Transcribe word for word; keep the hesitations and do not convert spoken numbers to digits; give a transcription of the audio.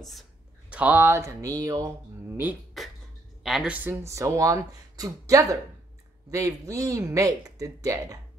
Todd, Neil, Meek, Anderson, so on. Together, they remake the dead.